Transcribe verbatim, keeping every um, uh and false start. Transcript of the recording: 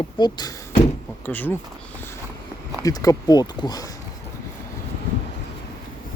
Капот покажу, підкапотку.